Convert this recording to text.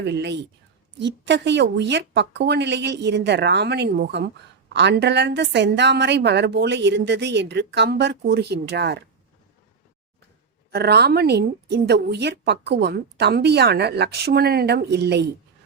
வில்லை. இத்தகைய உயர் பக்குவ நிலையில் இருந்த ராமனின் முகம் அன்றலர்ந்த செந்தாமரை மலர் போல இருந்தது என்று கம்பர் கூறுகின்றார். ராமனின் இந்த உயர் பக்குவம் தம்பியான லக்ஷ்மணனிடம் இல்லை.